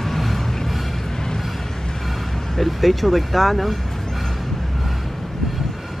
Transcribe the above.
El techo de cana.